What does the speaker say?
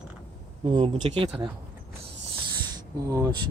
문짝 깨끗하네요.